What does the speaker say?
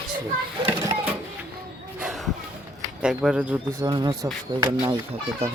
একবারে যদি চ্যানেলের সাবস্ক্রাইবার নাই থাকে তাহলে।